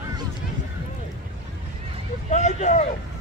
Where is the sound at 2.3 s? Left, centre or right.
Left.